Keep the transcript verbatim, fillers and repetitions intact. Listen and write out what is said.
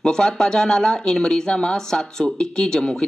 वफात पा जान आला इन मरीजां में सात सौ इक्कीस जम्मू।